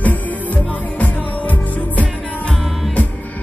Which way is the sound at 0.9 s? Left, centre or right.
Left.